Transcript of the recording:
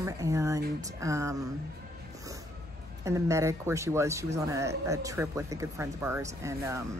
And the medic where she was on a trip with the good friends of ours, and